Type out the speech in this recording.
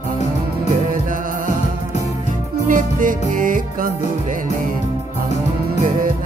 හංගලා නෙතේ කඳුලැලි හංගලා.